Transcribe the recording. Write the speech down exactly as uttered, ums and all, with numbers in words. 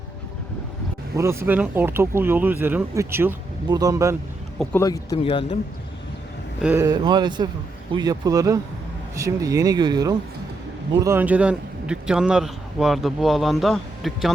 Burası benim ortaokul yolu üzerim. üç yıl buradan ben okula gittim geldim. Ee, maalesef bu yapıları şimdi yeni görüyorum. Burada önceden dükkanlar vardı bu alanda. Dükkan.